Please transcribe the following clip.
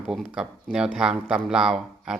ผมกับแนวทางตำลาวอา